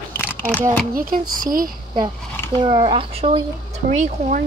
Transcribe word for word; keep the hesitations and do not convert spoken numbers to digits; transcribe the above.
And then you can see that there are actually three horns.